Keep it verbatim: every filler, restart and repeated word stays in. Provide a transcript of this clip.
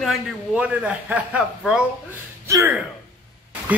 ninety-one and a half, bro. Yeah!